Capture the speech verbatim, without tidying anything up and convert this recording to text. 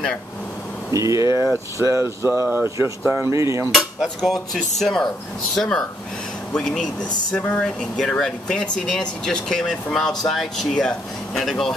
There. Yeah, it says uh, just on medium. Let's go to simmer. Simmer. We need to simmer it and get it ready. Fancy Nancy just came in from outside. She uh, had to go.